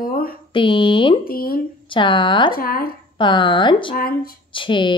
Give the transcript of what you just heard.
3 3 4 4 5 5 6।